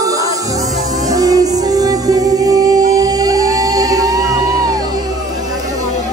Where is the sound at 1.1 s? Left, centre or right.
Centre.